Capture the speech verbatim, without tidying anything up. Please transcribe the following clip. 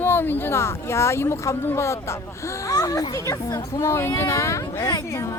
고마워 민준아. 야, 이모 감동받았다. 어, 고마워 민준아.